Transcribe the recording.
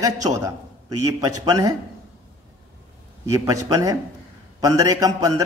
14, तो ये 55 है, ये 55 है, 15 एकम 15।